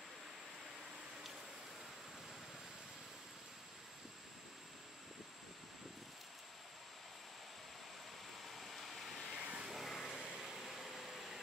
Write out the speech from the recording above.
(no speech)